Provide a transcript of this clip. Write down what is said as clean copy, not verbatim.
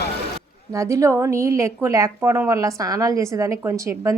నదిలో నీళ్ళు ఎక్కువ లేకపోవడం వల్ల స్నానాలు చేసేదానికి కొంచెం ఇబ్బంది.